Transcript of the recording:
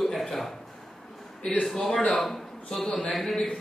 Atom. It is covered up, so the magnetic